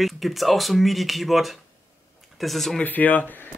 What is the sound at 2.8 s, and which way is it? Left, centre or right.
Speech, left.